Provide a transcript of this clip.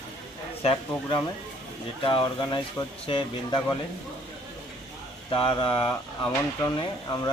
Sap প্রোগ্রামে, যেটা organise করছে বেলদা কলেজ, তার আমন্ত্রণে আমরা।